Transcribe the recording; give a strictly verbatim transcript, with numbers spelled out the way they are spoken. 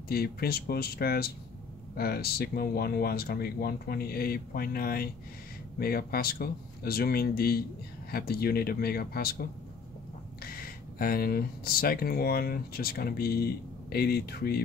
The principal stress, uh, sigma one one is gonna be one twenty-eight point nine megapascal, assuming the have the unit of megapascal. And second one just gonna be eighty-three.